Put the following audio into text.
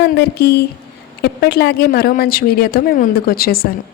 అందరికీ ఎప్పటిలాగే మరో మంచి వీడియోతో మేము ముందుకు వచ్చేసాను.